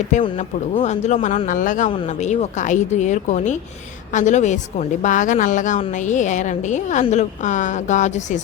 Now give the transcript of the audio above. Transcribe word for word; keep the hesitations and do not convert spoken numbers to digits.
ఉన్నప్పుడు అందులో మనం నల్లగా ఉన్నవి ఒక ఐదు ఏరుకొని అందులో వేసుకోండి. బాగా నల్లగా ఉన్నాయి ఏరండి. అందులో గాజు సీసా.